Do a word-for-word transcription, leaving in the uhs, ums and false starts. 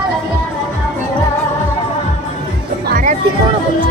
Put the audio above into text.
ଆରାଧି କଣ କରୁଛୁ?